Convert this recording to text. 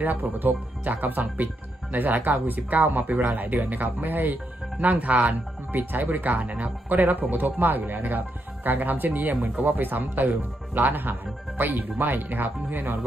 ได้รับผลกระทบจากคำสั่งปิดในสถานการณ์โควิด -19 มาเป็นเวลาหลายเดือนนะครับไม่ให้นั่งทานปิดใช้บริการนะครับก็ได้รับผลกระทบมากอยู่แล้วนะครับการกระทำเช่นนี้เนี่ยเหมือนกับว่าไปซ้ำเติมร้านอาหารไปอีกหรือไม่นะครับแน่นอน